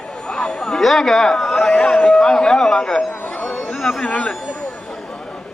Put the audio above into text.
ஏங்க நீங்க வாங்க, மேல வாங்க.